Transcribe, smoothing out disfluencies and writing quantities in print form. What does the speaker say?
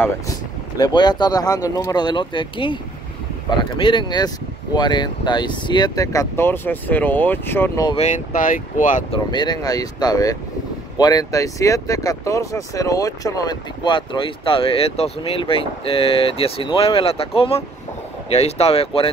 A ver, les voy a estar dejando el número de lote aquí para que miren, es 47 14 08 94. Miren, ahí está, ve. 47 14 08 94. Ahí está, ve. Es 2019 la Tacoma. Y ahí está, ve.